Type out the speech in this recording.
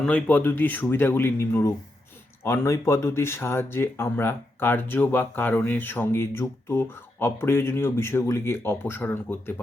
অন্বয়ী পদ্ধতির সুবিধাগুলি নিম্নরূপ। অন্বয়ী পদ্ধতির সাহায্যে আমরা কার্য বা কারণের সঙ্গে যুক্ত অপ্রয়োজনীয় বিষয়গুলিকে অপসারণ করতে পারি।